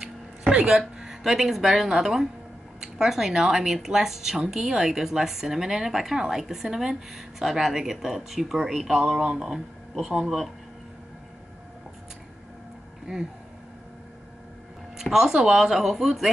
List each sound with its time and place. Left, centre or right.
0.0 s a sound: centre
2.8 s speech: centre
15.0 s speech: centre